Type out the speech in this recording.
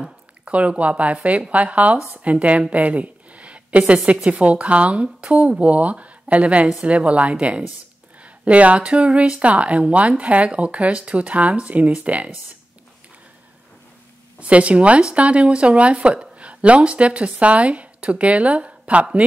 Choreographed by Faye Whitehouse and Dan Bailey. It's a 64-count, 2-wall, advanced level line dance. There are two restart and one tag occurs two times in this dance. Section 1, starting with the right foot, long step to side, together, pop knee.